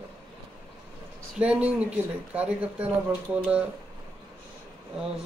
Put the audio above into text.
Planning केले, कार्यकर्त्यांना भडकवलं.